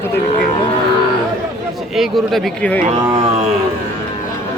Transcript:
বিক্রি হলো। এই গরুটা বিক্রি হয়ে গেল।